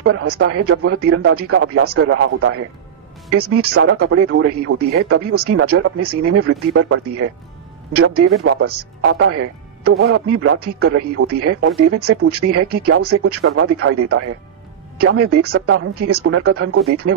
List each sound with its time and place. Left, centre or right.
0.0 s speech: right